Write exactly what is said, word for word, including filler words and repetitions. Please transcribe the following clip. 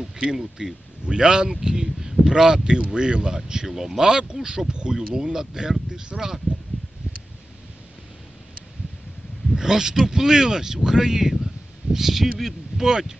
Кинути гулянки, брати вила чи ломаку, щоб хуйлу надерти сраку. Роздуплилась Україна, всі від батька.